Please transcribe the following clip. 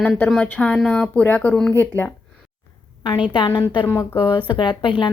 नंतर मग छान पुऱ्या करून घेतल्या आणि त्यानंतर मग सगळ्यात पहिल्यांदा.